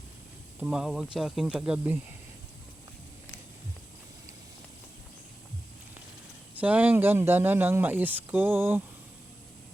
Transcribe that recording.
Tumawag sa akin kagabi. Sayang ganda na ng mais ko.